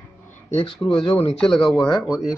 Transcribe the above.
एक स्क्रू है जो वो नीचे लगा हुआ है और एक।